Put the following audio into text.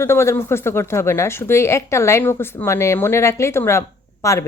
তোমাদের মুখস্থ করতে হবে না, শুধু এই একটা লাইন মুখস্থ মানে মনে রাখলেই তোমরা পারবে।